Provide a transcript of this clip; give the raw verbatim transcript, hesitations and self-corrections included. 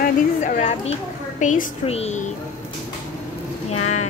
This is Arabic pastry. Yan.